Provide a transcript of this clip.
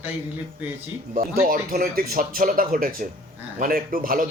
Relief পেয়েছি। তো অর্থনৈতিক সচ্ছলতা ঘটেছে, মানে একটু ভালো।